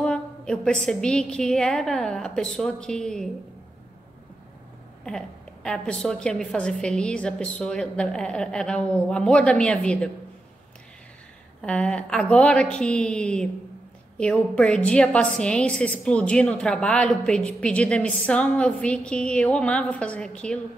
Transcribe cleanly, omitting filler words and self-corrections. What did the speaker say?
Eu percebi que era a pessoa que ia me fazer feliz, a pessoa era o amor da minha vida. Agora que eu perdi a paciência, explodi no trabalho, pedi demissão, eu vi que eu amava fazer aquilo.